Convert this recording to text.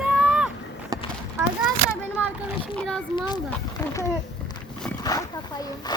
Arkadaşlar, benim arkadaşım biraz mal da. Al kafayı.